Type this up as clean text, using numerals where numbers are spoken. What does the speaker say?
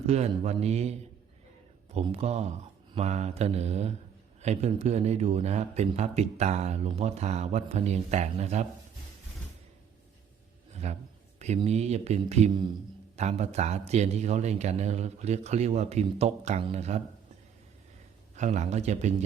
พื่อนวันนี้ ผมก็มาเสนอให้เพื่อนๆได้ดูนะฮะเป็นพระปิดตาหลวงพ่อทาวัดพะเนียงแตกนะครับ พิมพ์นี้จะเป็นพิมพ์ตามภาษาเจียนที่เขาเล่นกันนะเขาเรียกว่าพิมพ์โต๊ะกังนะครับ ข้างหลังก็จะเป็น